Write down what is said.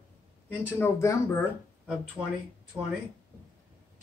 Into November of 2020.